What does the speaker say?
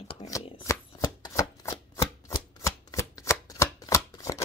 Aquarius.